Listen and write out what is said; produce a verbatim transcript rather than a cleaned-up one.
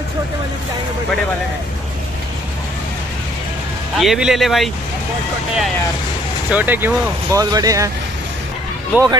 छोटे वाले में जाएंगे, बड़े वाले में। ये भी ले ले भाई। बहुत छोटे हैं यार। छोटे क्यों, बहुत बड़े हैं। वो।